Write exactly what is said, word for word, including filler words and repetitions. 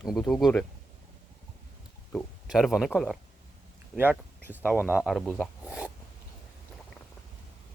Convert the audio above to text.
Bo tu u góry. Tu czerwony kolor. Jak przystało na arbuza.